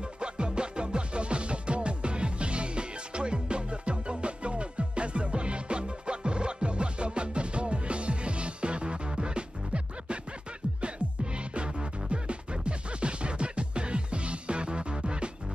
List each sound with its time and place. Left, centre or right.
0.2 s music: right
11.3 s music: right